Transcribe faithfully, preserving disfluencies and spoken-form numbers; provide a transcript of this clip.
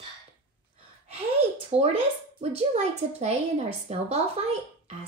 Thud. "Hey, Tortoise, would you like to play in our snowball fight?"